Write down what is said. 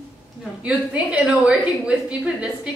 You think working with people that speak.